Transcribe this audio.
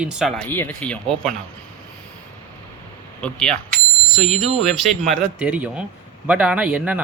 Install ஆகி என்ன செய்யும்? ஓப்பன் ஆகும். ஓகேயா? ஸோ இதுவும் வெப்சைட் மாதிரி தான் தெரியும். பட் ஆனால் என்னென்னா